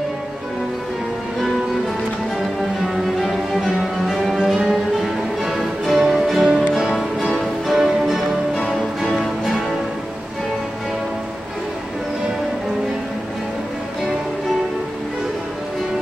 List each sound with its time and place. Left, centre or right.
3.2 s cello: centre
4.1 s music: centre
6.4 s music: centre
6.9 s music: centre
8.6 s music: centre